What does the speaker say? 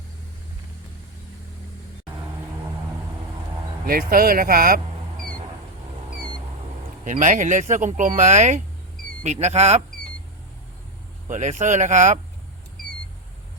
เลเซอร์นะครับ เห็นไหมเห็นเลเซอร์กลมๆไหม ปิดนะครับ เปิดเลเซอร์นะครับ